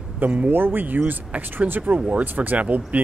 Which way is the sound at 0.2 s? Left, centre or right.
Right.